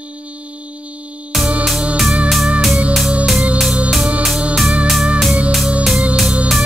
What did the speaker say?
(no speech)